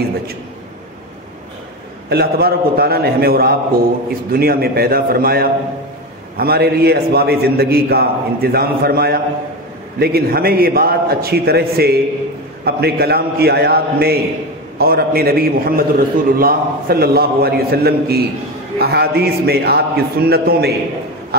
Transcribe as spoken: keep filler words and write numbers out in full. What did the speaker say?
बच्चों, अल्लाह तबारक व तआला ने हमें और आपको इस दुनिया में पैदा फरमाया, हमारे लिए असबाब ज़िंदगी का इंतज़ाम फरमाया, लेकिन हमें ये बात अच्छी तरह से अपने कलाम की आयात में और अपने नबी मोहम्मद रसूलुल्लाह सल्लल्लाहु अलैहि वसल्लम की अहादीस में, आपकी सुन्नतों में।